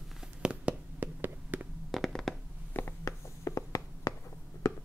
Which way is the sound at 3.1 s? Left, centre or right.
Left.